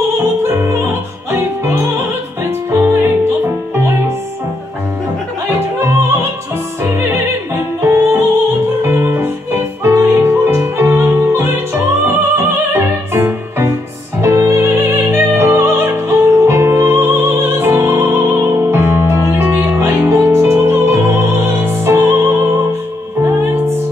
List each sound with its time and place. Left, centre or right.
0.4 s opera: right
2.7 s music: right
5.8 s opera: right
7.8 s music: right